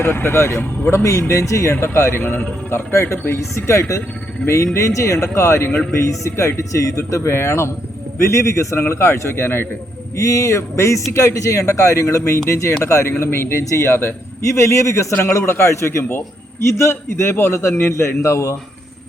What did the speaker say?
ഒരൊറ്റ കാര്യം, ഇവിടെ മെയിൻറ്റെയിൻ ചെയ്യേണ്ട കാര്യങ്ങളുണ്ട്. കറക്റ്റായിട്ട് ബേസിക്കായിട്ട് മെയിൻറ്റെയിൻ ചെയ്യേണ്ട കാര്യങ്ങൾ ബേസിക്കായിട്ട് ചെയ്തിട്ട് വേണം വലിയ വികസനങ്ങൾ കാഴ്ചവെക്കാനായിട്ട്. ഈ ബേസിക്കായിട്ട് ചെയ്യേണ്ട കാര്യങ്ങൾ, മെയിൻറ്റെയിൻ ചെയ്യേണ്ട കാര്യങ്ങൾ മെയിൻറ്റെയിൻ ചെയ്യാതെ ഈ വലിയ വികസനങ്ങൾ ഇവിടെ കാഴ്ചവെക്കുമ്പോൾ ഇത് ഇതേപോലെ തന്നെയല്ലേ ഉണ്ടാവുക?